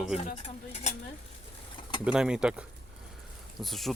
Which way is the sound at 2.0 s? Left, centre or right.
Centre.